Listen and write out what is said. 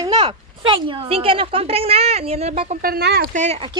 No. Señor. Sin que nos compren nada, ni nos va a comprar nada. Usted aquí.